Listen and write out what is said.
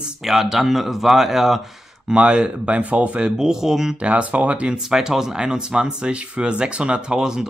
Ja, dann war er mal beim VfL Bochum. Der HSV hat ihn 2021 für 600.000